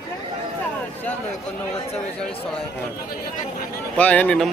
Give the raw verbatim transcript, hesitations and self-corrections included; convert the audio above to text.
शहाण्णव एकोणनव्वद चव्वेचाळीस सोळा. पहा, यांनी नंबर.